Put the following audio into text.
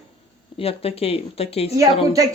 Як такий, в такий Як у.